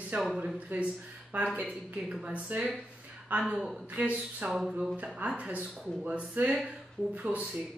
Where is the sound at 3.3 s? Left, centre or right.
Right.